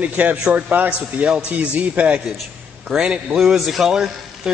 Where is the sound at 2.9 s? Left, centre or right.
Centre.